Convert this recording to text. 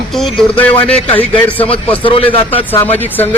परंतु दुर्दैवाने काही गैरसमज पसरवले जातात सामाजिक संघटना.